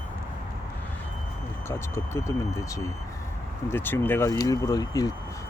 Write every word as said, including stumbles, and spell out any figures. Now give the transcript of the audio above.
까짓 거 뜯으면 되지. 근데 지금 내가 일부러 일,